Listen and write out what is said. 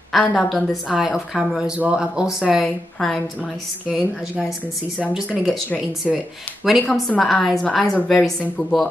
And I've done this eye off camera as well. I've also primed my skin, as you guys can see. So I'm just going to get straight into it. When it comes to my eyes, my eyes are very simple, but